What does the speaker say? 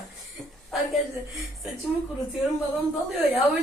Arkadaşlar, saçımı kurutuyorum, babam dalıyor ya.